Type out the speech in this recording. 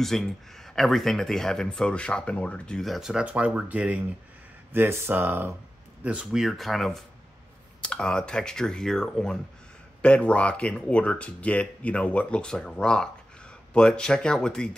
Using everything that they have in Photoshop in order to do that. So that's why we're getting this weird kind of texture here on bedrock in order to get, you know, what looks like a rock. But check out what they